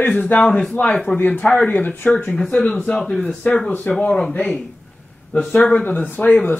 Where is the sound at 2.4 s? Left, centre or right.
Centre.